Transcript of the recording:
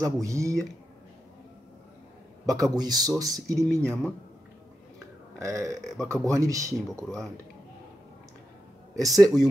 Buhiye, bakaguha isosi irimo inyama, bakaguha n'ibishyimbo ku ruhande. Ese uyu.